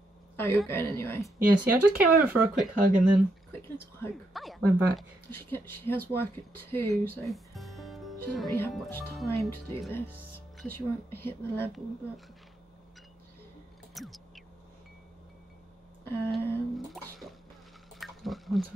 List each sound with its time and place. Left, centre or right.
0.4 s a woman's voice: centre
1.6 s speech: centre
2.8 s speech: right
3.2 s a woman's voice: centre
13.9 s a sound: centre
16.0 s speech: centre
17.9 s a sound: centre